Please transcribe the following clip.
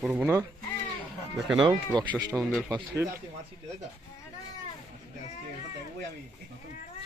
করবো না, দেখে নাও রক্সাস টাউনদের ফার্স্ট ফিল্ড।